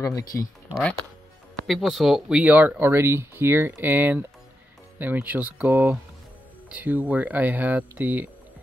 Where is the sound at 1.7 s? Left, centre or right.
Centre.